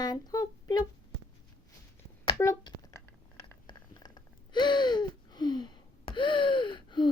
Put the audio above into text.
Hop, blup. Blup.